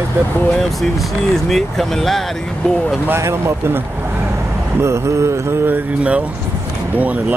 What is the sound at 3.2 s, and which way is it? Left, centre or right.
Mantra, right.